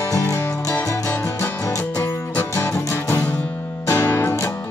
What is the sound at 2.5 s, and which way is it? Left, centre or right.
Music, left.